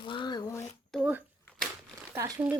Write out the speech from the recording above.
Wow, to. Kasunদি.